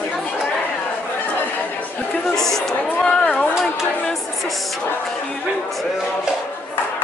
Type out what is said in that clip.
Look at the store. Oh my goodness, this is so cute.